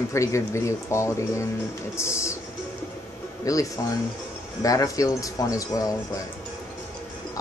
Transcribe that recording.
Pretty good video quality, and it's really fun. Battlefield's fun as well, but